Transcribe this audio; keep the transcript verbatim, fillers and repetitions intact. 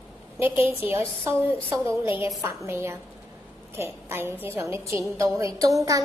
你記住，我收收到你嘅髮尾啊。其實大致上你轉到去中間。